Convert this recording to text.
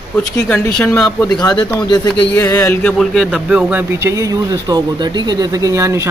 कुछ की कंडीशन मैं आपको दिखा देता हूँ, जैसे कि ये है हल्के फुल्के धब्बे हो गए पीछे, ये यूज़ स्टॉक होता है, ठीक है। जैसे कि यहाँ निशान।